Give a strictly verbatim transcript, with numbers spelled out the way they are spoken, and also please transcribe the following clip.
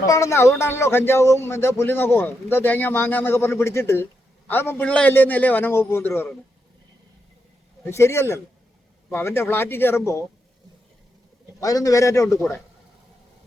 ആണെന്ന് അതുകൊണ്ടാണല്ലോ കഞ്ചാവും എന്താ പുലിനോക്കോ എന്താ തേങ്ങ മാങ്ങ എന്നൊക്കെ പറഞ്ഞ് പിടിച്ചിട്ട് അതാകുമ്പോൾ പിള്ളയല്ലേ എന്നല്ലേ വനം വകുപ്പ് മന്ത്രി പറയുന്നത്. അത് ശരിയല്ലല്ലോ. അപ്പൊ അവന്റെ ഫ്ലാറ്റിൽ കയറുമ്പോൾ പതിനൊന്ന് പേരേറ്റം ഉണ്ട് കൂടെ.